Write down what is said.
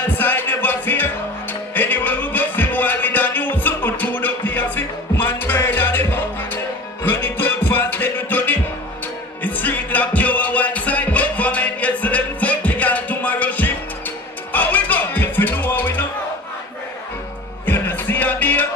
Side never fear. Anywhere we go, see boy with a new something to the PFC. Man murder them. Run it out fast, then we turn it. The street lock you a one side government. Yes, them fuck the girl tomorrow shit. How we go? If you know how we know. You know see a beer.